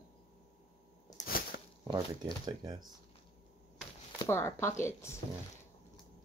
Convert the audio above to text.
More of a gift, I guess. For our pockets. Yeah.